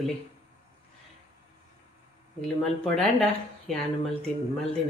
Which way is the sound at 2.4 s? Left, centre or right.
Centre.